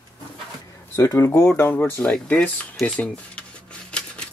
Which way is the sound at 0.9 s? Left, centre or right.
Left.